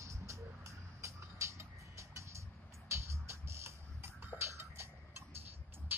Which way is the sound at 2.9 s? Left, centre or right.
Right.